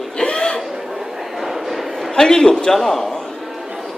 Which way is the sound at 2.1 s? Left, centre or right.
Left.